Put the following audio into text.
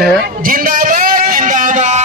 जिंदाबाद जिंदाबाद।